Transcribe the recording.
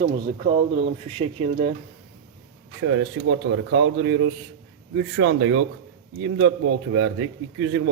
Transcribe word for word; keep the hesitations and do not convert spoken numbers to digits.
Sigortamızı kaldıralım şu şekilde. Şöyle sigortaları kaldırıyoruz. Güç şu anda yok. yirmi dört voltu verdik. iki yüz yirmi.